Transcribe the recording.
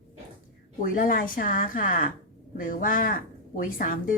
ปุ๋ยละลายช้าค่ะ หรือว่าปุ๋ย 3 เดือน